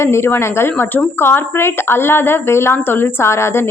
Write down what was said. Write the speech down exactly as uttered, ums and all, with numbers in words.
நிறுவனங்கள் மற்றும் கார்ப்பரேட் அல்லாத வேளாண் தொழில் சாராத.